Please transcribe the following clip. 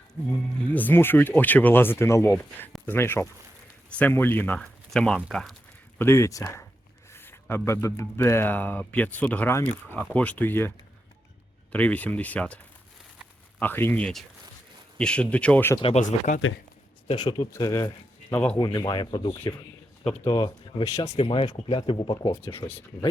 Змушують очі вилазити на лоб. Знайшов. Семоліна. Це манка. Подивіться. 500 грамів, а коштує 3,80. Охренеть. І ще до чого ще треба звикати, це те, що тут на вагу немає продуктів. Тобто весь час ти маєш купляти в упаковці щось.